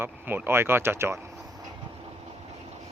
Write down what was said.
ครับโหมดอ้อยก็จอดจอด